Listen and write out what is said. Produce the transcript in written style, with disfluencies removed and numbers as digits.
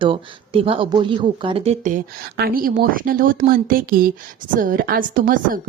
तेव्हा अबोली होकार देते आणि इमोशनल होत म्हणते की सर, आज तुम्हा सगळे.